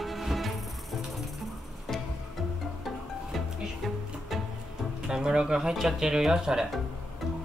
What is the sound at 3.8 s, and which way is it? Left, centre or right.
Music, centre.